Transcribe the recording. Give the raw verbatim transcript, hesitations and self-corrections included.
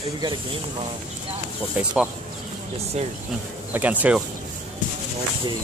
Hey, we got a game tomorrow. What, baseball? Yes, sir. Mm. Against who? Northgate.